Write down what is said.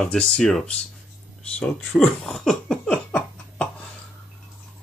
Of the syrups. So true.